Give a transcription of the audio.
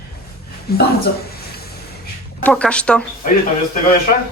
Bardzo. Pokaż to. A ile tam jest tego jeszcze?